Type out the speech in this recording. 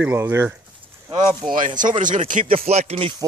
Low there. Oh boy, I was hoping it was going to keep deflecting me forward.